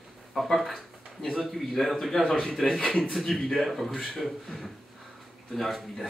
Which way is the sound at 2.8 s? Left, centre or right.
Centre.